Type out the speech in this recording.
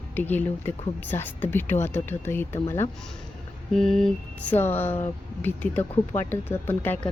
गेले होते, खूप जास्त भीती वाटत होतं इथं मला. भीती तर खूप वाटत होतं, पण काय.